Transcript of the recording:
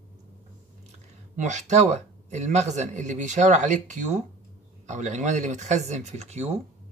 محتوى المخزن اللي بيشاور عليه Q أو العنوان اللي متخزن في ال Q.